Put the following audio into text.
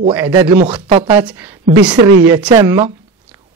وإعداد المخططات بسرية تامة.